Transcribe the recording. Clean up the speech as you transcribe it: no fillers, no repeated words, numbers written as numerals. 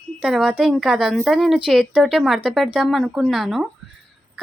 తర్వాత ఇంకా అదంతా నేను చేతితోటే మడత పెడదాం అనుకున్నాను.